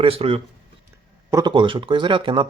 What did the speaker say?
Пристрою. Протоколи швидкої зарядки на